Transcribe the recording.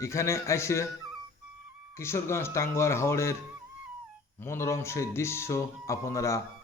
এখানে এসে কিশোরগঞ্জ টাঙ্গুয়ার হাওরের মনোরম সেই দৃশ্য আপনারা।